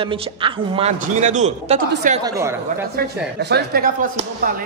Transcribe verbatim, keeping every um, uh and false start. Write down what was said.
Arrumadinho, né, Du? Tá tudo certo agora. Agora tá certinho. É só eles pegar e falar assim, vamos pra.